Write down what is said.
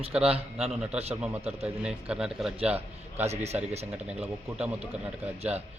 ನಮಸ್ಕಾರ, ನಾನು ನಟರಾಜ್ ಶರ್ಮಾ ಮಾತಾಡ್ತಾ ಇದ್ದೀನಿ. ಕರ್ನಾಟಕ ರಾಜ್ಯ ಖಾಸಗಿ ಸಾರಿಗೆ ಸಂಘಟನೆಗಳ ಒಕ್ಕೂಟ ಮತ್ತು ಕರ್ನಾಟಕ ರಾಜ್ಯ.